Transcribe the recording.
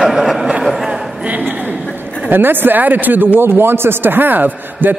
And that's the attitude the world wants us to have, that